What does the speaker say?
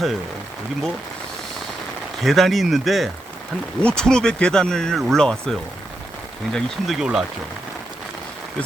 여기 뭐 계단이 있는데 한 5,500 계단을 올라왔어요. 굉장히 힘들게 올라왔죠. 그래서